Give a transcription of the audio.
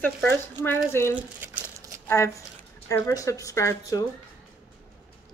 The first magazine I've ever subscribed to.